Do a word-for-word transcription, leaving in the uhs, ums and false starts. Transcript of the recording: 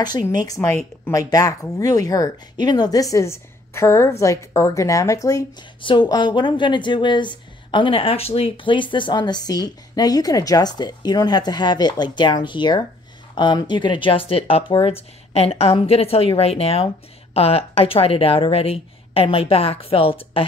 Actually makes my, my back really hurt, even though this is curved like ergonomically. So uh, what I'm gonna do is I'm gonna actually place this on the seat. Now you can adjust it. You don't have to have it like down here. Um, you can adjust it upwards. And I'm gonna tell you right now, uh, I tried it out already and my back felt a